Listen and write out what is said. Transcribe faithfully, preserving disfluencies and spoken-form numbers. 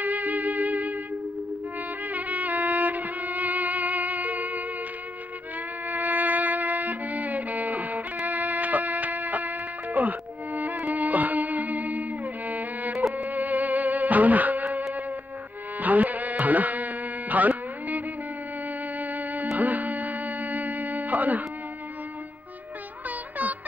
Bhavana, Bhavana, Bhavana, Bhavana, Bhavana, Bhavana.